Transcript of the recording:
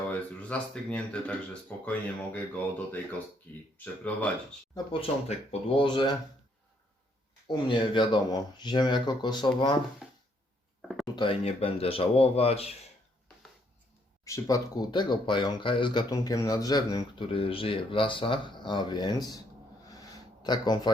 Jest już zastygnięte, także spokojnie mogę go do tej kostki przeprowadzić. Na początek podłoże. U mnie wiadomo, ziemia kokosowa. Tutaj nie będę żałować. W przypadku tego pająka jest gatunkiem nadrzewnym, który żyje w lasach, a więc taką